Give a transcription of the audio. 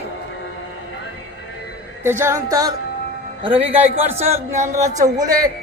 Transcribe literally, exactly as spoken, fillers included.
त्याच्यानंतर रवी गायकवाड सर, ज्ञानराज चौगुले.